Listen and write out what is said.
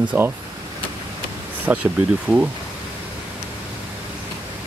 Off. Such a beautiful.